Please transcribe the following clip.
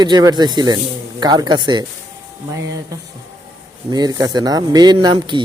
যাবার চাইছিলেন কার কাছে? মায়ের কাছে। মেয়ের কাছে না? মেয়ের নাম কি?